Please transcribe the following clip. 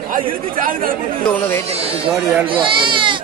ஒன்று ரேட்? ஜோடி 7 ரூபா.